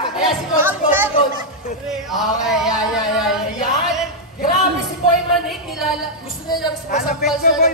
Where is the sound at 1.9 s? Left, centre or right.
Centre.